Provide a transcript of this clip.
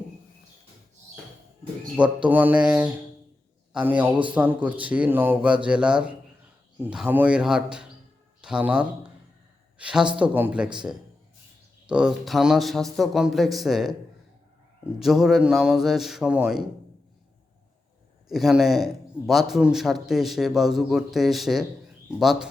বর্তমানে আমি অবস্থান করছি নওগাঁ জেলার ধামইরহাট থানার স্বাস্থ্য কমপ্লেক্সে। তো থানার স্বাস্থ্য কমপ্লেক্সে জোহরের নামাজের সময় এখানে বাথরুম সারতে এসে বা উজু করতে এসে।